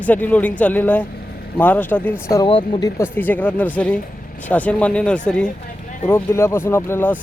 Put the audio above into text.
साठी लोडिंग चाललेलं आहे. महाराष्ट्रातील सर्वात मोठी 35 एकरात नर्सरी, शासनमान्य नर्सरी. रोप दिल्यापासून आपल्याला.